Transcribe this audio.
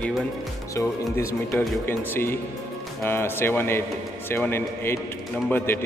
Given. So in this meter you can see 7, 8, 7 and 8 number, that